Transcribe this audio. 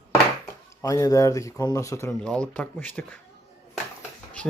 Aynı değerdeki kondansatörümüzü alıp takmıştık. Şimdi